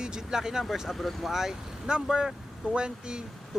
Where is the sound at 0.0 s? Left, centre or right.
Centre.